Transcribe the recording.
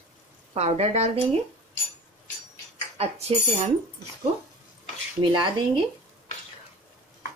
Powder डाल देंगे। अच्छे से हम इसको मिला देंगे।